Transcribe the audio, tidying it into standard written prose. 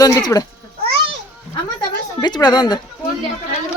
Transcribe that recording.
ಒಂದು ಬಿಚ್ಬಿಡ, ಬಿಚ್ಬಿಡ ಅದೊಂದು.